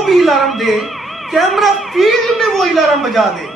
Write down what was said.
भी अलार्म दे, camera field में वो अलार्म बजा दे।